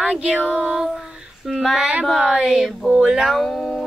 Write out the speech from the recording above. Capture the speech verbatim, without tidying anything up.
लाग्यो, माया भए बोलाउ।